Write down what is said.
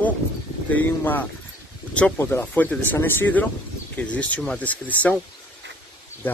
Tem o Chopo de la Fuente de San Isidro, que existe uma descrição.